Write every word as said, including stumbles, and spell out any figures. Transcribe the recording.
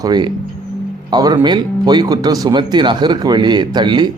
ஆகவே அவர் மேல் பொய் குற்றம் சுமத்தி நகருக்கு வெளியே தள்ளி.